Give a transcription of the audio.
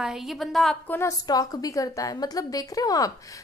है। ये बंदा आपको ना स्टॉक भी करता है, मतलब देख रहे हो आप।